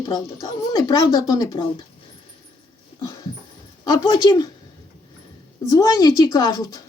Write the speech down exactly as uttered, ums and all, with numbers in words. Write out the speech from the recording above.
Неправда. Кажу, ну неправда, то неправда. А потім дзвонять і кажуть.